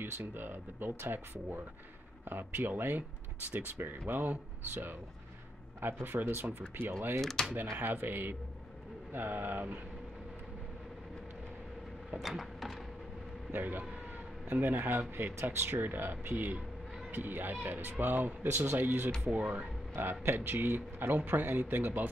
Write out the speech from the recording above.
Using the BuildTak for PLA. It sticks very well, so I prefer this one for PLA. And then I have a hold on, there you go. And then I have a textured PEI bed as well. This is, I use it for PETG. I don't print anything above